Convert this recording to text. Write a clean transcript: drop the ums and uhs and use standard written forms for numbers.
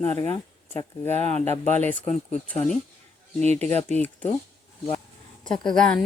చక్కగా డబ్బాలు వేసుకొని కూర్చొని నీట్గా పీకుతూ చక్కగా.